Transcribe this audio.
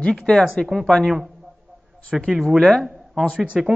Dictait à ses compagnons ce qu'il voulait, ensuite ses